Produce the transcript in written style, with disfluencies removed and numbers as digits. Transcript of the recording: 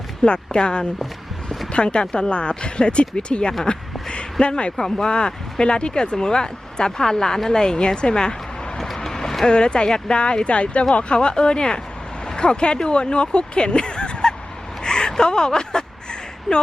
หลักการ ทางการตลาดและจิตวิทยา นั่นหมายความว่าเวลาที่เกิดสมมุติว่าจะผ่านร้านอะไรอย่างเงี้ยใช่ไหม เออแล้วใจอยากได้หรือใจจะบอกเขาว่าเออเนี่ย ขอแค่ดู nur gucken เขาบอกว่า Nur.